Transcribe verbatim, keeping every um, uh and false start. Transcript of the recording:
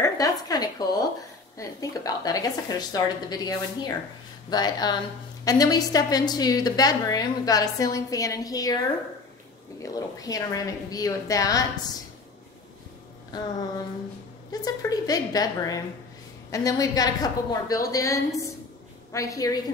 That's kind of cool. I didn't think about that. I guess I could have started the video in here. But, um, and then we step into the bedroom. We've got a ceiling fan in here. Give you a little panoramic view of that. Um, it's a pretty big bedroom. And then we've got a couple more built-ins right here. You can